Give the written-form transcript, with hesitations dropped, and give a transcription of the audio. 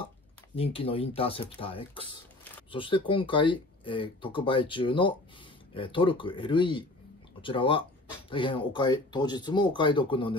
人気のインターセプター X、そして今回、特売中の、トルク LE、こちらは大変当日もお買い得の値